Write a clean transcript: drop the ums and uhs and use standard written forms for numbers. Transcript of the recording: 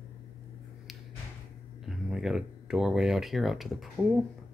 And we got a doorway out here out to the pool.